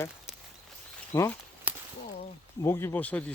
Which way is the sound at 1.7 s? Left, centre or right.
Centre.